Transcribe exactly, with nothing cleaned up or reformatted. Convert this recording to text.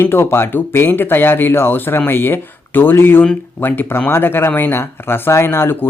దీంతో పాటు పెయింట్ తయారీలో అవసరమయ్యే టోలుయూన్ వంటి ప్రమాదకరమైన రసాయనాలు కూడా.